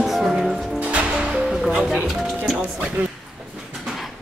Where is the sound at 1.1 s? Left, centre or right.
Centre.